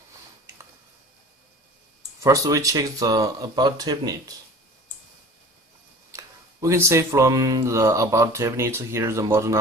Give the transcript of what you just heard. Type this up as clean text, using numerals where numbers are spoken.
First, we check the about tablet. We can see from the about tablet here the model